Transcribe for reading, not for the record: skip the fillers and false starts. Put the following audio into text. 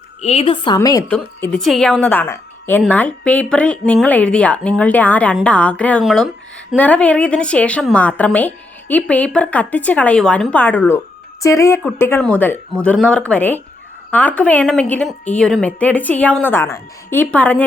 ഏത് സമയത്തും ഇത് ചെയ്യാവുന്നതാണ്. എന്നാൽ പേപ്പറിൽ നിങ്ങൾ എഴുതിയ നിങ്ങളുടെ ആ രണ്ട് ആഗ്രഹങ്ങളും നിറവേറിയതിന് ശേഷം മാത്രമേ ഈ പേപ്പർ കത്തിച്ച് കളയുവാനും പാടുള്ളൂ. ചെറിയ കുട്ടികൾ മുതൽ മുതിർന്നവർക്ക് വരെ ആർക്ക് വേണമെങ്കിലും ഈ ഒരു മെത്തേഡ് ചെയ്യാവുന്നതാണ്. ഈ പറഞ്ഞ